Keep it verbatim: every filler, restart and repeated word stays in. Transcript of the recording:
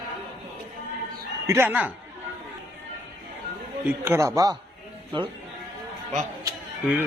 ఇటే అన్నా, ఇక్కడ బా నడు. బా.